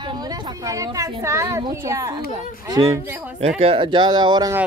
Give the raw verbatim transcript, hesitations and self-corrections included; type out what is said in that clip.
Mucha calor siente y mucho suda. Sí, es que ya de ahora en